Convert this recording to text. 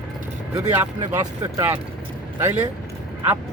যদি আপনি বাঁচতে চান তাইলে।